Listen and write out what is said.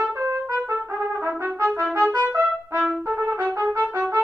(no speech)